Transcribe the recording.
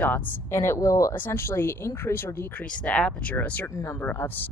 Dots, and it will essentially increase or decrease the aperture a certain number of